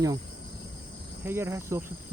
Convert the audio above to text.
해결할 수 없을.